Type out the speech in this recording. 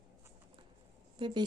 Ve